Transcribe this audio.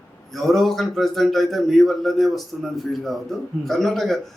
ఎవరో ఒకరు ప్రెసిడెంట్ అయితే మీ వల్లనే వస్తుందని ఫీల్ కావద్దు. కర్ణాటక.